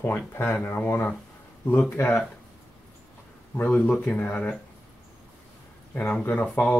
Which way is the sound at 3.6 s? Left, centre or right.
Left.